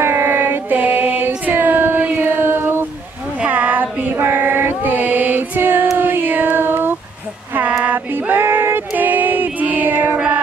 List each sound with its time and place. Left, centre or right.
0.0 s child singing: right
3.4 s a sound: right
4.1 s female singing: right
8.9 s female singing: right
10.1 s music: right